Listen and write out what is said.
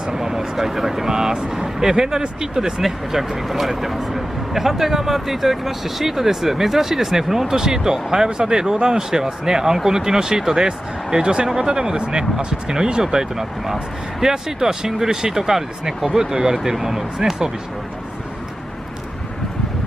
そのままお使いいただけます。フェンダーレスキットですね、こちら組み込まれてます。で、反対側回っていただきまして、シートです。珍しいですね、フロントシート、はやぶさでローダウンしてますね。あんこ抜きのシートです。女性の方でもですね、足つきのいい状態となってます。リアシートはシングルシートカールですね、コブと言われているものですね、装備しております。